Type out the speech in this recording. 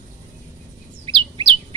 (no speech)